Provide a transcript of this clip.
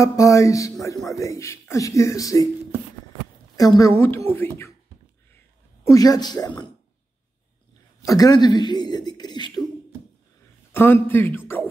A paz, mais uma vez. Acho que esse é o meu último vídeo. O Getsêmani, a grande vigília de Cristo antes do Calvário.